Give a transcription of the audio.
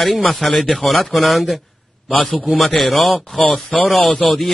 این مسئله دخالت کنند و از حکومت عراق خواستار آزادی.